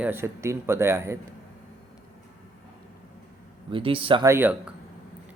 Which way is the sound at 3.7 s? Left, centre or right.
Right.